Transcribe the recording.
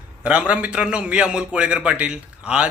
रामराम मित्रांनो, मी अमोल कोळेकर पाटील. आज.